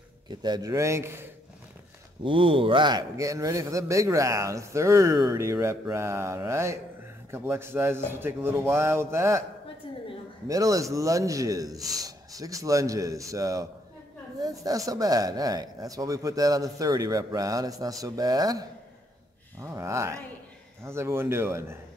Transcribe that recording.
Get that drink. Ooh, right. We're getting ready for the big round, the 30 rep round, right? A couple exercises will take a little while with that. What's in the middle? Middle is lunges. 6 lunges, so that's not so bad. All right, that's why we put that on the 30 rep round. It's not so bad. All right. How's everyone doing?